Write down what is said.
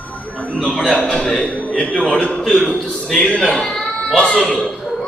അത് നമ്മുടെ അപ്പന്റെ ഏറ്റവും അടുത്ത ഒരു ഉറ്റ സ്നേഹിതനാണ് വാസു.